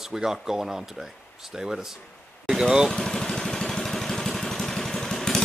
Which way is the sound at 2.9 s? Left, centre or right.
Centre.